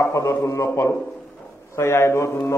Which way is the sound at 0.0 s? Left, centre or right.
Left.